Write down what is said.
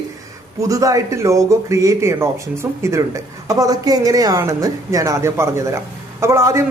പുതുതായിട്ട് logo create ചെയ്യേണ്ട ഓപ്ഷൻസും ഇതിലുണ്ട്. അപ്പോൾ അതൊക്കെ എങ്ങനെയാണെന്ന് ഞാൻ ആദ്യം പറഞ്ഞു തരാം. അപ്പോൾ ആദ്യം